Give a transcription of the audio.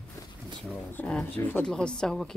شوف هاد ال rose حتى هو.